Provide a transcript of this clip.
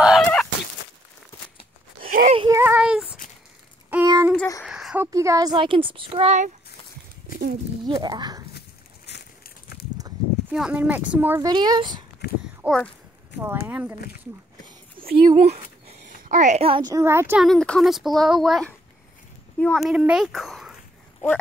Hey guys, and hope you guys like and subscribe. And yeah, if you want me to make some more videos, or, well, I am going to make some more. If you want, all right, write down in the comments below what you want me to make, or